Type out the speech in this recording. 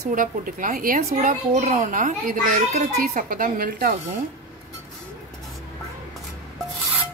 சூடாக போட்டுக்கலாம். ஏன் சூடாக போடுறோன்னா இதில் இருக்கிற சீஸ் அப்போ தான் மெல்ட் ஆகும்.